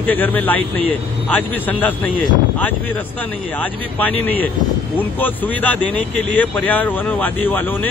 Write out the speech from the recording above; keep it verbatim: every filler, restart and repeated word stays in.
उनके घर में लाइट नहीं है, आज भी संडास नहीं है, आज भी रास्ता नहीं है, आज भी पानी नहीं है। उनको सुविधा देने के लिए पर्यावरणवादी वालों ने।